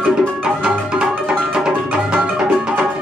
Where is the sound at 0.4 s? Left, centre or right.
Right.